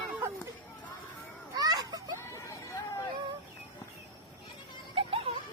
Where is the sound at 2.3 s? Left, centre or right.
Left.